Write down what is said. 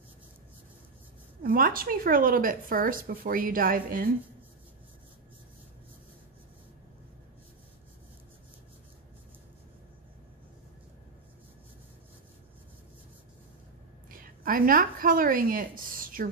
And watch me for a little bit first before you dive in. I'm not coloring it straight.